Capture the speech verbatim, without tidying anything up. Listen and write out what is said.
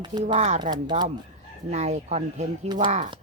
ที่ว่า random ในคอนเทนต์ที่ว่า